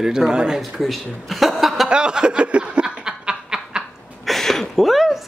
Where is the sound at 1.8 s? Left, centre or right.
Centre.